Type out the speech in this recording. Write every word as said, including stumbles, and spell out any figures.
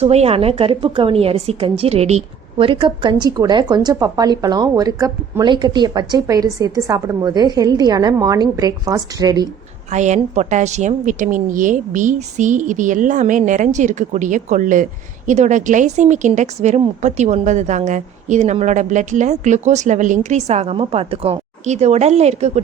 சுவையான கருப்பு கவுனி அரிசி கஞ்சி ரெடி. ஒரு கப் கஞ்சி கூட கொஞ்சம் பப்பாளி பழம், ஒரு கப் முளைக்கட்டிய பச்சை பயிறு சேர்த்து சாப்பிடும்போது ஹெல்தியான morning breakfast ready. Iron, potassium, vitamin A, B, C இது எல்லாமே நிறைஞ்சு இருக்கக்கூடிய கொள்ளு. இதோட கிளைசிமிக் இண்டெக்ஸ் வெறும் முப்பத்தி ஒன்பது தாங்க. இது நம்மளோட பிளட்டில் glucose level increase ஆகாமல் பார்த்துக்கும். இது உடலில் இருக்கக்கூடிய.